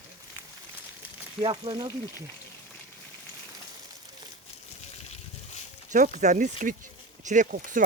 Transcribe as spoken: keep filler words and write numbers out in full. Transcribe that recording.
Siyahlarını alayım ki. Çok güzel, mis gibi çilek kokusu var.